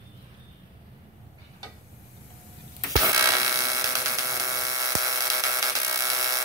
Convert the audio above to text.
(no speech)